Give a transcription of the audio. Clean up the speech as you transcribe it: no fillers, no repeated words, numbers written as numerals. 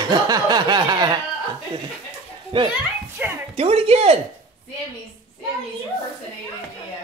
Yeah. Do it again. Sammy's impersonating the.